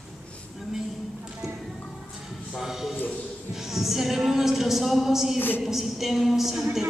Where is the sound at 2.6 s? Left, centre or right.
Centre.